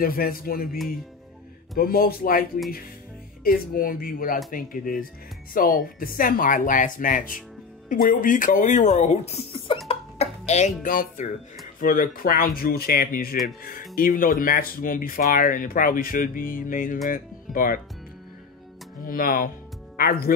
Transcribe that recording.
Event's going to be, but most likely it's going to be what I think it is. So the semi-last match will be Cody Rhodes and Gunther for the Crown Jewel Championship. Even though the match is going to be fire and it probably should be main event, but I don't know. I